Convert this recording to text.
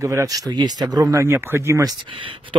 Говорят, что есть огромная необходимость в том,